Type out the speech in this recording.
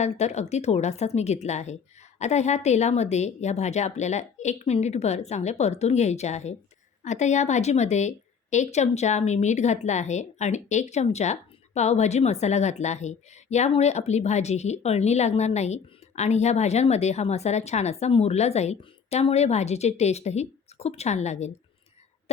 तर अगदी थोडासाच मी घेतला आहे. आता ह्या तेलामध्ये या भाज्या आपल्याला 1 मिनिटभर चांगल्या परतून घ्यायच्या आहे. आता या भाजीमध्ये 1 चमचा मी मीठ घातला आहे आणि 1 चमचा पावभाजी मसाला घातला आहे. यामुळे आपली भाजी ही अळणी लागणार नाही आणि ह्या भाज्यांमध्ये हा मसाला छान असा मुरला जाईल, त्यामुळे भाजीची टेस्टही खूप छान लागेल.